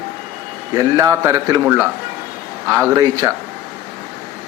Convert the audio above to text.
എല്ലാ തരത്തിലുമുള്ള ആഗ്രഹിച്ച.